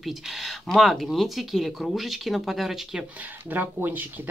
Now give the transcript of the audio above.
Магнитики или кружечки на подарочки, дракончики.